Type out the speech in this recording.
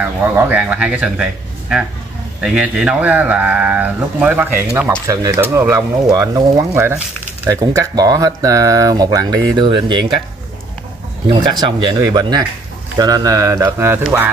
Rõ ràng là hai cái sừng thiệt ha. Thì nghe chị nói là lúc mới phát hiện nó mọc sừng thì tưởng lông nó quện nó quấn lại đó, thì cũng cắt bỏ hết một lần đi đưa bệnh viện cắt, nhưng mà cắt xong về nó bị bệnh ha, cho nên đợt thứ ba.